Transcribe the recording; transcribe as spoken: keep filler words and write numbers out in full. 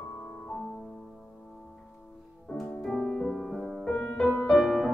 (no speech)